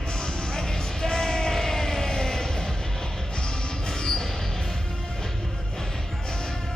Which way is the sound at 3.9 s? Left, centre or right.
Centre.